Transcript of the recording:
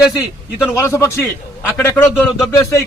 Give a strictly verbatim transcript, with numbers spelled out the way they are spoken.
చేసి ఇతను వలస పక్షి అక్కడెక్కడో దొ- దొబ్బేస్తే.